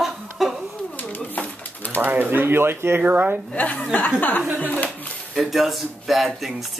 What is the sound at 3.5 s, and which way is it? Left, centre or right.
Speech, left.